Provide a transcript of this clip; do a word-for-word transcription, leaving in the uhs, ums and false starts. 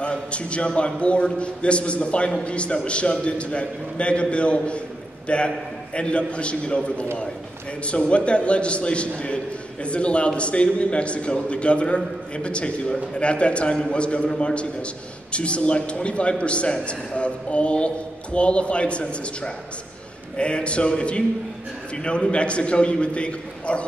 Uh, to jump on board. This was the final piece that was shoved into that mega bill that ended up pushing it over the line. And so what that legislation did is it allowed the state of New Mexico, the governor in particular, and at that time it was Governor Martinez, to select twenty-five percent of all qualified census tracts. And so if you, if you know New Mexico, you would think our whole